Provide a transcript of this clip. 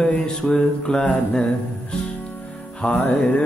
Face with gladness, hide.